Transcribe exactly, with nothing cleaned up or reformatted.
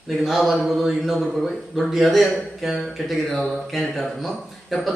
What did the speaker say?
ಈಗ ನಾವಾಗ್ಬೋದು, ಇನ್ನೊಬ್ರು ಬರ್ಬೋದು, ದೊಡ್ಡ ಯಾವುದೇ ಕೆಟಗರಿ ಕ್ಯಾಂಡಿಡೇಟ್ ಆದ್ರೂ ಎಪ್ಪತ್ತು.